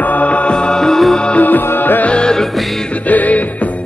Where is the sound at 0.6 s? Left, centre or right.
Centre.